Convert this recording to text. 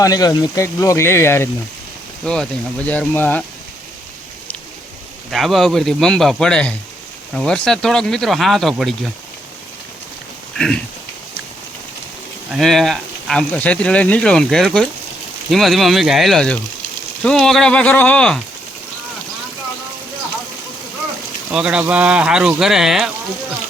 નીકળ્યો, મેં કંઈક બ્લોક લેવી આ રીતનો. જો ત્યાં બજારમાં ધાબા ઉપરથી બંબા પડે છે, પણ વરસાદ થોડોક મિત્રો હાથો પડી ગયો. અને આમ છત્રી લઈને નીકળ્યો ને ઘેર કોઈ ધીમા ધીમા મેં કે હાલ્યો જાઉં. શું ઓગડાપા કરો હો? ઓગડાપા સારું કરે હે.